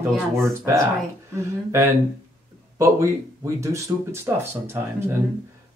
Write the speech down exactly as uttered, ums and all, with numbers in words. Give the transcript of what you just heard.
Yes, Those words back. that's right. Mm-hmm. And but we, we do stupid stuff sometimes. Mm-hmm. And